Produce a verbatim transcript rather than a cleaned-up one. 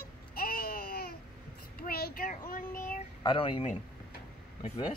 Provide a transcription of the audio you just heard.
Uh, spray dirt on there? I don't know what you mean. Like this?